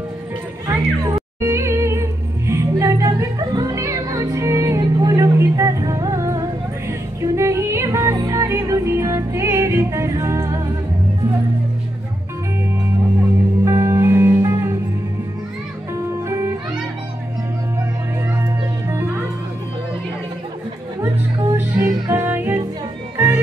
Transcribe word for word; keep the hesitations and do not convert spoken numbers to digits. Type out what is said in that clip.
मुझको शिकायत।